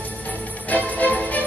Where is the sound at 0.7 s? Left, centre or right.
Left.